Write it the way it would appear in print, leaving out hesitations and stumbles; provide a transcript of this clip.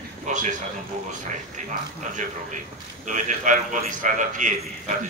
Forse è stato un poco stretti, ma non c'è problema. Dovete fare un po' di strada a piedi, fate.